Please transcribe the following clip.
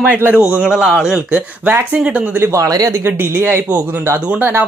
ആയിട്ടുള്ള രോഗങ്ങളുള്ള ആളുകൾക്ക് വാക്സിൻ കിട്ടുന്നതിൽ വളരെയധികം ഡിലേ ആയി പോകുന്നുണ്ട്. അതുകൊണ്ട് തന്നെ ആ